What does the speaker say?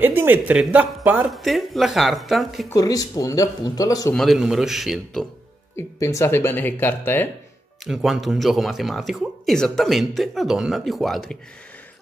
E di mettere da parte la carta che corrisponde appunto alla somma del numero scelto. E pensate bene che carta è, in quanto un gioco matematico, esattamente la donna di quadri.